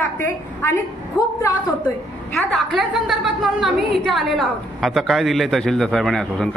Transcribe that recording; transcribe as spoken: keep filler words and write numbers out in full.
लागते आणि खूप त्रास होतोय. ह्या दाखल्यासंदर्भात म्हणून आम्ही इथे आलेलो आहोत. आता काय दिलंय तहसीलदार साहेबांनी आश्वासन?